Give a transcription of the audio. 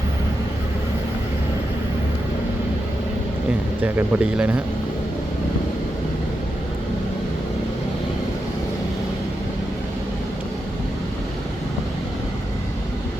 เนี่ยเจอกันพอดีเลยนะฮะ